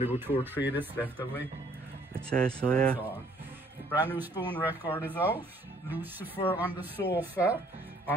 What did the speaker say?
About two or three of this left, have we? I'd say so, yeah. So, brand new Spoon record is out. Lucifer on the Sofa.